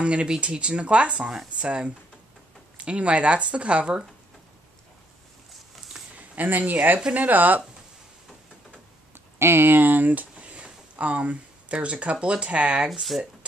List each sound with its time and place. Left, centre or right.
0.0 s speech: right
6.1 s speech: right
9.4 s speech: right
10.3 s speech: right